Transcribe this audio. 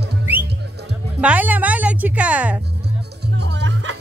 Bailen, bailen, chicas.